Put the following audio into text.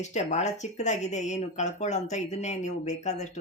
ಇಷ್ಟೇ, ಭಾಳ ಚಿಕ್ಕದಾಗಿದೆ, ಏನು ಕಳ್ಕೊಳ್ಳೋ ಅಂತ. ಇದನ್ನೇ ನೀವು ಬೇಕಾದಷ್ಟು.